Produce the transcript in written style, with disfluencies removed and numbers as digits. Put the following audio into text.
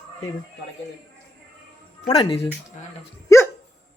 ഏത്? പോടാ അന്വേഷിച്ചു.